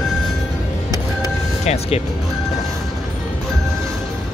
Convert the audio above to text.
Can't skip it. Come on.